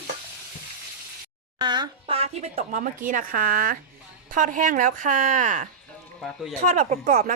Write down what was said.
ปลาที่ไปตกมาเมื่อกี้นะคะ ทอดแห้งแล้วค่ะ ปลาตัวใหญ่ ทอดแบบกรอบๆนะ